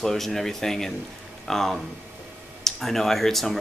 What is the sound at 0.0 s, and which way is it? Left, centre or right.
Speech, centre.